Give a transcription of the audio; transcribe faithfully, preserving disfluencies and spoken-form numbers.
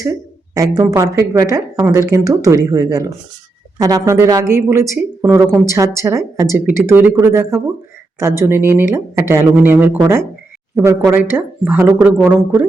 একদম perfect batter আমাদের কিন্তু তৈরি হয়ে গেল। আর আপনাদের আগেই বলেছি, কোনো রকম ছাঁচ ছাড়াই আজ যে পিঠে তৈরি করে দেখাবো, তার জন্য নিয়ে নিলাম একটা অ্যালুমিনিয়ামের কড়াই। এবার কড়াইটা ভালো করে গরম করে।